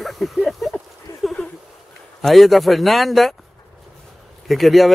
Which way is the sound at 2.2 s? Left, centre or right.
Centre.